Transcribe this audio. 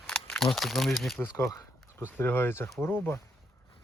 У нас тут на нижніх листках спостерігається хвороба.